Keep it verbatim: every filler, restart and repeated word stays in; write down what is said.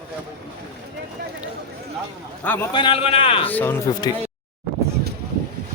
ముప్పై నాలుగునా? Seven fifty.